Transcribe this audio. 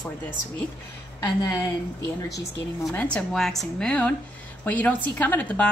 For this week. And then the energy is gaining momentum, waxing moon. What you don't see coming at the bottom.